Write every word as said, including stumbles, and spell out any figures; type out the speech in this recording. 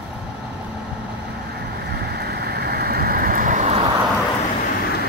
(no speech)